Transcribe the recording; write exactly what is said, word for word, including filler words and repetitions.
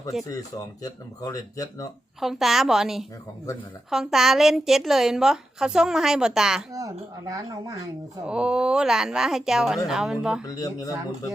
เพิ่นซื้อสองเจ็ดเขาเล่นเจ็ดเนาะ ของตาบ่นี่ ในของเพิ่นนั่นแหละ ของตาเล่นเจ็ดเลยแม่นบ่เขาส่งมาให้บ่ตา เออหลานเอามาให้มื้อเช้า โอ้หลานว่าให้เจ้าอันเอามันบ่ เป็นเหลี่ยมนี่แล้วหมุนไป